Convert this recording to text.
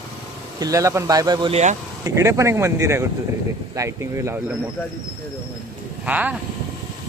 किल्ल्याला पण bye bye बोलूया. इकडे पण एक मंदिर आहे कुठं तरी, लाइटिंग वगैरे लावलेलं मोठं. हा.